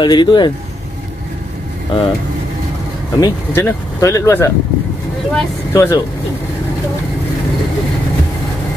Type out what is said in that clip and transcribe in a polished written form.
Tadi tu kan. Ami, macam mana? Toilet luas tak? Luas. Cuba masuk.